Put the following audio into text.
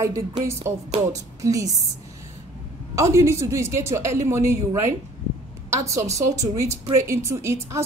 The grace of God, please. All you need to do is get your early morning urine, add some salt to it, pray into it.